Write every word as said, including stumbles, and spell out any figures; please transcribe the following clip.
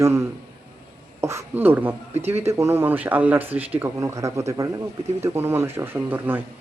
অসুন্দর, পৃথিবীতে কোনো মানুষ, আল্লাহর সৃষ্টি কখনো খারাপ হতে পারে না এবং পৃথিবীতে কোনো মানুষ অসুন্দর নয়।